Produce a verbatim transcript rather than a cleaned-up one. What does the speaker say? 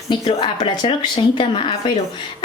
મિત્રો, આપણા ચરક સંહિતામાં આપેલો.